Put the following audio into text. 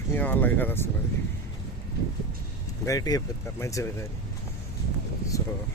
మీ వల్ల కాదు అసలు, అది డైరెక్ట్గా చెప్పేస్తారు మంచిది అని. సో.